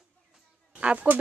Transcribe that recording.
आपको।